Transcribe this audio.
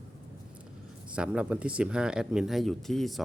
สำหรับวันที่ 15 แอดมินให้อยู่ที่